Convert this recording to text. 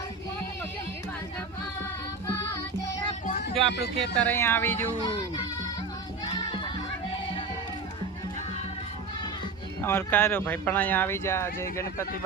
જો આપણું ખેતર અહીંયા આવી ગયું. અમારો કાયરો ભાઈ પણ અહીંયા આવી જા. જય ગણપતિ.